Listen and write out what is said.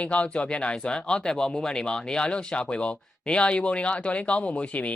ခေါက်ကျော်ဖြတ်နိုင်စွမ်း off the ball movement တွေမှာနေရာလွတ်ရှာဖွေပုံနေရာယူပုံတွေကအတော်လေးကောင်းမွန်မှုရှိပြီး။